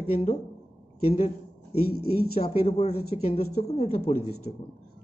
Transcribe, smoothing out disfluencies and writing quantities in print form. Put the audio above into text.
কেন্দ্রের এই চাপের উপর এটা হচ্ছে কেন্দ্রস্থ কোণ, এটা পরিধিস্থ কোণ।